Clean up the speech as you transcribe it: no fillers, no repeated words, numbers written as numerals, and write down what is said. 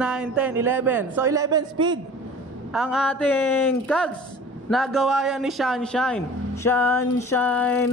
9, 10, 11. So 11 speed ang ating cogs. Nagawa yan ni Sunshine. Sunshine.